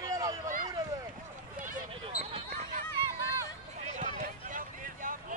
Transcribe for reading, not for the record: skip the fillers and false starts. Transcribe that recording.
Vielä Ilmari, uudelleen!